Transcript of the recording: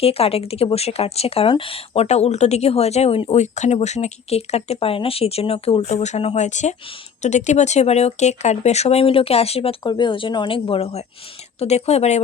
Cake আরেক দিকে বসে কাটছে, কারণ ওটা উল্টো দিকে হয়ে যায়, ওইখানে বসে নাকি কেক কাটতে পারে না, সেই জন্য ওকে উল্টো বসানো হয়েছে। তো দেখতেই পাচ্ছ এবারে ও কেক কাটবে, সবাই মিলে ওকে আশীর্বাদ করবে, ও যেন অনেক বড় হয়। তো দেখো এবারে।